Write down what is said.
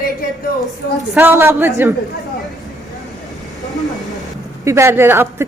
Bereketli olsun. Sağ ol ablacığım. Biberleri attık.